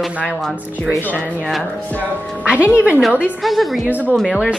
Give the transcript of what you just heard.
Nylon situation, yeah. So I didn't even know these kinds of reusable mailers